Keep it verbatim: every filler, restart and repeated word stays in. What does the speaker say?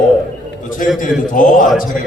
또 체육대회도 더 알차게.